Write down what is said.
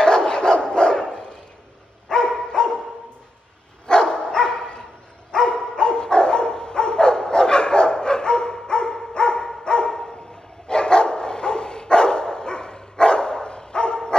(no speech)